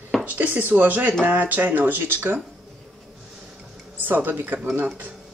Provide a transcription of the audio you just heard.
Ще си сложа една чайна лъжичка сода бикарбонат.